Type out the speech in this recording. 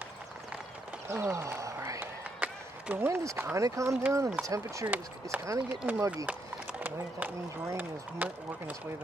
All right. The wind has kind of calmed down and the temperature is kind of getting muggy. I think that means rain is working its way back.